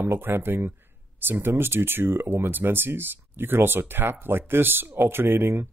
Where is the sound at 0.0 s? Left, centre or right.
Right.